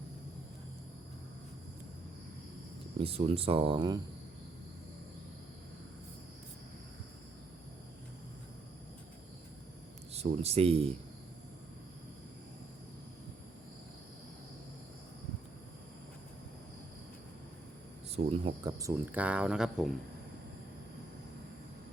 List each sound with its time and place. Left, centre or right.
3.0 s speech: right
10.1 s speech: right
18.3 s speech: centre